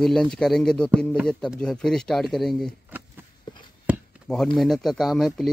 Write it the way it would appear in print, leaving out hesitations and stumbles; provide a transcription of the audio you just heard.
Lunch करेंगे 2-3 बजे, तब जो है फिर स्टार्ट करेंगे। बहुत मेहनत का काम है। प्लीज़।